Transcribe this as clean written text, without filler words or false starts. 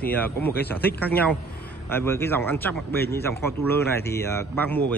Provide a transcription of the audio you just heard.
Thì có một cái sở thích khác nhau. Đấy, với cái dòng ăn chắc mặc bền như dòng Fortuner này thì các bác mua về.